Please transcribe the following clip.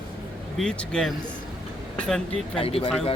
Beach Games 2025.